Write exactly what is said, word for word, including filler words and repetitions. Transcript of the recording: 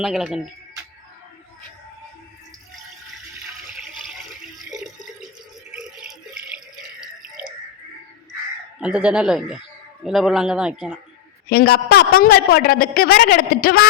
கிழக்குன்னு. அந்த ஜன்னலில் வைங்க. எல்லா பொருளும் அங்கே தான் வைக்கணும். எங்க அப்பா பொங்கல் போடுறதுக்கு விறகு எடுத்துட்டு வா.